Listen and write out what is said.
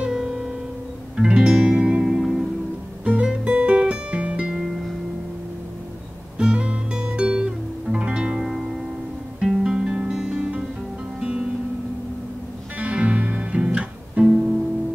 (no speech)